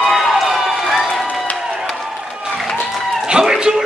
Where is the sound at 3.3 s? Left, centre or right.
Right.